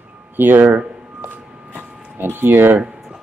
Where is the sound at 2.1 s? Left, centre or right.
Right.